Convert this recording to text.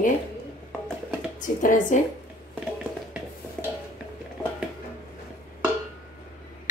अच्छी तरह से।